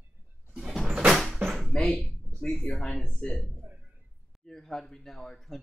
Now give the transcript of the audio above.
May please your Highness sit. Here had we now our country.